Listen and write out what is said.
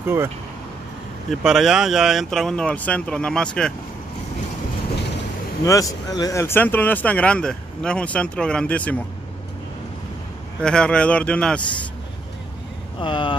Vancouver. Y para allá ya entra uno al centro, nada más que el centro no es tan grande, no es un centro grandísimo. Es alrededor de unas